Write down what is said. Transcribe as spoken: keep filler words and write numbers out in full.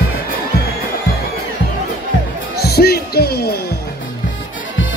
Cinco.